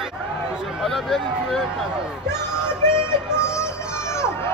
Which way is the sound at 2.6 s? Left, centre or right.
Left.